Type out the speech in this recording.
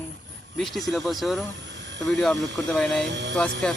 বৃষ্টি ছিল প্রচুর, তো ভিডিও আপলোড করতে পারি নাই। তো আজকে।